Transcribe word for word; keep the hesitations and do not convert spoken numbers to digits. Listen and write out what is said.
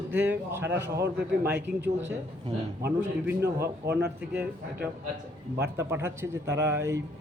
মধ্যে সারা শহরব্যাপী মাইকিং চলছে। মানুষ বিভিন্ন কর্নার থেকে একটা বার্তা পাঠাচ্ছে যে তারা এই।